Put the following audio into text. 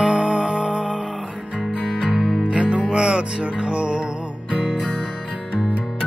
And the world took hold.